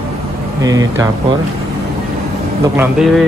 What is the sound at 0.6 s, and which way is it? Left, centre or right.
Speech, centre.